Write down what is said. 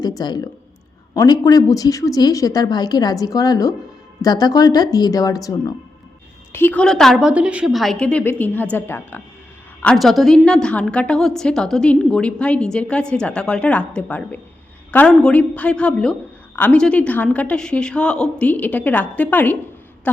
চাইল। অনেক করে বুঝিয়ে সুঝিয়ে সে তার ভাইকে রাজি করালো জাতাকলটা দিয়ে দেওয়ার জন্য। ঠিক হলো তার বদলে সে ভাইকে দেবে 3000 টাকা, আর যতদিন না ধান কাটা হচ্ছে ততদিন গরিব ভাই নিজের কাছে জাতাকলটা রাখতে পারবে। কারণ গরিব ভাই ভাবল, আমি যদি ধান কাটা শেষ হওয়া অবধি এটাকে রাখতে পারি।